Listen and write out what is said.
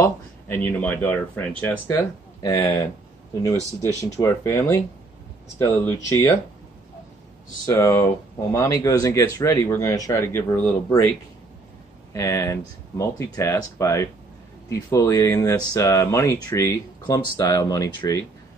And you know my daughter Francesca, and the newest addition to our family, Stella Lucia. So while mommy goes and gets ready, we're going to try to give her a little break and multitask by defoliating this money tree, clump style money tree.